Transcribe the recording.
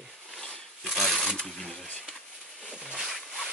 Det er bare i vin.